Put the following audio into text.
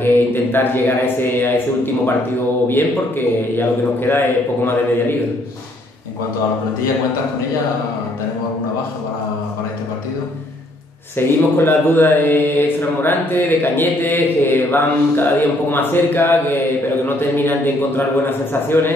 Que intentar llegar a ese último partido bien, porque ya lo que nos queda es poco más de media liga. En cuanto a la plantilla, ¿cuentas con ella? ¿Tenemos alguna baja para este partido? Seguimos con las dudas de Fran Morante, de Cañete, que van cada día un poco más cerca, pero que no terminan de encontrar buenas sensaciones.